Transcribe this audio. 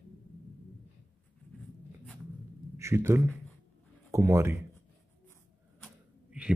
Sheetal Kumari. ये।